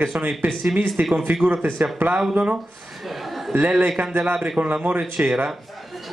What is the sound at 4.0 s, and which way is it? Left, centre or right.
Speech, right.